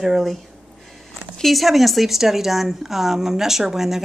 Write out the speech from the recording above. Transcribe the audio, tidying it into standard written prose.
Early. He's having a sleep study done. I'm not sure when they're